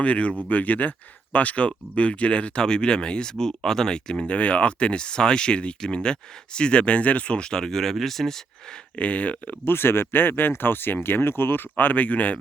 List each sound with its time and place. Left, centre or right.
0.0 s speech: left
0.4 s speech: left
2.6 s speech: left
9.0 s speech: left
9.6 s speech: left
11.8 s speech: left